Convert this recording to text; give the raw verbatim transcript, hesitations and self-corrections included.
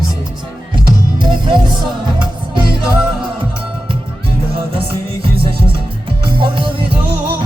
Nefes al bir daha, bir daha da seni kimse çözemez. Orada bir dur.